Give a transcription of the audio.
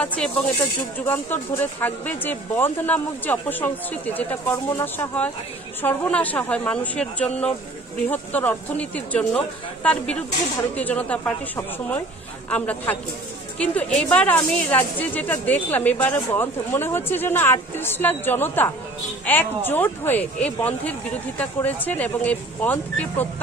আছে এবং এটা যুগ যুগান্তর ধরে থাকবে যে বন্ধ নামক যে অপসংস্কৃতি, যেটা কর্মনাশা হয়, সর্বনাশা হয় মানুষের জন্য, বৃহত্তর অর্থনীতির জন্য, তার বিরুদ্ধে ভারতীয় জনতা পার্টি সবসময় আমরা থাকি। কিন্তু এবার আমি রাজ্যে যেটা দেখলাম, এবারে বন্ধ মনে হচ্ছে যেন 38 লাখ জনতা একজোট হয়ে এই বন্ধের বিরোধিতা করেছেন এবং এই বন্ধকে।